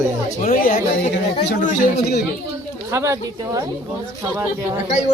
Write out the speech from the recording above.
খাবার দিতে হয়, রোজ খাবার দেওয়া হয়।